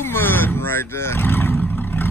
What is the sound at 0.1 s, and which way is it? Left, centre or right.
Vehicle, left.